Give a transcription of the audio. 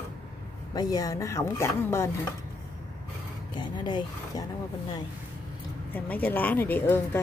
Bây giờ nó hỏng cả một bên hả? Kệ nó đi, cho nó qua bên này. Thêm mấy cái lá này đi ương coi.